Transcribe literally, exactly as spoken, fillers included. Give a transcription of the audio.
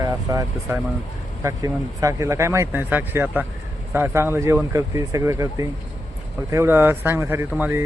असं आहे तसं आहे म्हणून. साक्षी म्हण साक्षीला काय माहीत नाही. साक्षी आता चा चांगलं जेवण करते, सगळं करते. फक्त एवढं सांगण्यासाठी तुम्हाला.